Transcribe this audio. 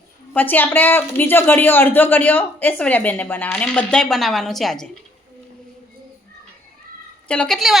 પછી આપણે બીજો ઘડિયો, અડધો ઘડિયો ઐશ્વર્યાબેનને બનાવવાનો. એમ બધાય બનાવવાનું છે આજે. ચલો, કેટલી વાર?